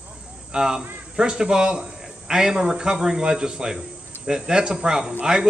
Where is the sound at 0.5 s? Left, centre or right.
Centre.